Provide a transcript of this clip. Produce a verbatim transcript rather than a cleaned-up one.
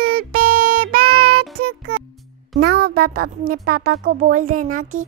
पे बैठ कर। ना अब आप अपने पापा को बोल देना कि।